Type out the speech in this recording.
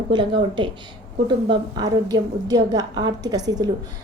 అనుకూలంగా ఉంటాయి. కుటుంబం, ఆరోగ్యం, ఉద్యోగ, ఆర్థిక స్థితులు.